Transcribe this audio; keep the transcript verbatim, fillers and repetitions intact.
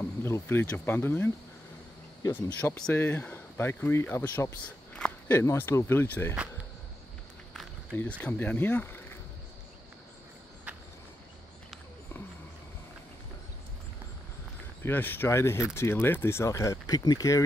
Little village of Bundanoon. You got some shops there, bakery, other shops. Yeah, nice little village there. And you just come down here. If you go straight ahead to your left, there's like a picnic area.